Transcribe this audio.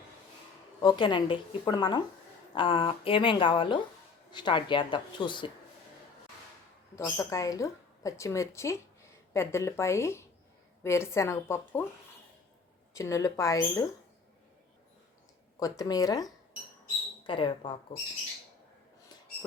ఓకేనండి, ఇప్పుడు మనం ఏమేం కావాలో స్టార్ట్ చేద్దాం చూసి. దోసకాయలు, పచ్చిమిర్చి, పెద్దల్లిపాయి, వేరుశనగపప్పు, చిన్నుల్లిపాయలు, కొత్తిమీర, కరివేపాకు.